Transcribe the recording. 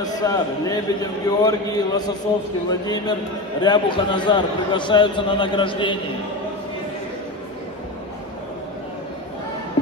СССР, Лебедев Георгий, Лососовский Владимир, Рябуха Назар приглашаются на награждение.